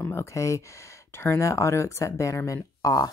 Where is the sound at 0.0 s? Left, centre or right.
Left.